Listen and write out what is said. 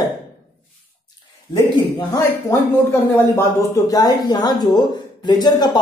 लेकिन यहां एक पॉइंट नोट करने वाली बात दोस्तों क्या है कि यहां जो प्लेजर का